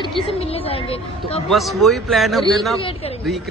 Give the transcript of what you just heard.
लड़की से मिलने जाएंगे। तो बस वही प्लान हमने ना रिक्रिएट करेंगे।